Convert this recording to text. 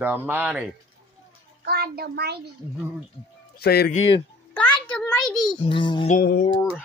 Almighty. God Almighty. Say it again. God Almighty. Lord.